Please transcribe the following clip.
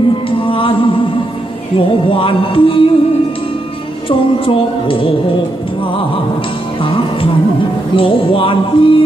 恨我还要装作我怕，打近我还要。